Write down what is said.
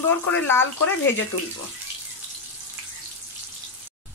সুন্দর করে লাল করে ভেজে তুলব।